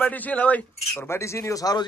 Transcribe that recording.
Medicine है भाई, और मेडिसिन यो सारो।